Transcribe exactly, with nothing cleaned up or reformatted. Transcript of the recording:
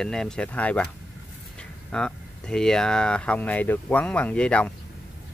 Anh em sẽ thay vào. Đó, thì à, hồng này được quấn bằng dây đồng.